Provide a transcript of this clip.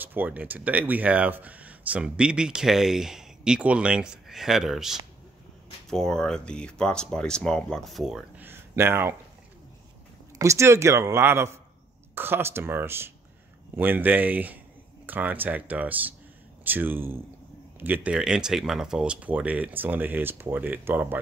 Ported. And today we have some BBK equal length headers for the Fox Body small block Ford. Now, we still get a lot of customers when they contact us to get their intake manifolds ported, cylinder heads ported, throttle body.